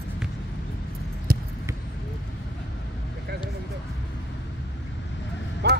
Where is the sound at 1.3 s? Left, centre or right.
Right.